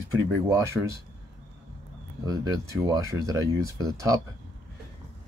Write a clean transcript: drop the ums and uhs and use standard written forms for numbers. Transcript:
Pretty big washers. They're the two washers that I use for the top.